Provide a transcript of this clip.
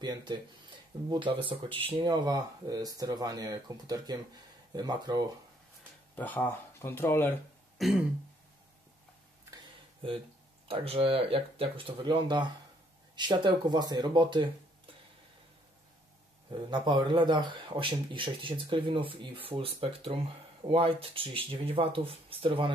Podpięty. Butla wysokociśnieniowa, sterowanie komputerkiem makro pH controller. Także jakoś to wygląda. Światełko własnej roboty na Power LEDach 8,6 tysięcy kelwinów i Full Spectrum White 39 W, sterowane.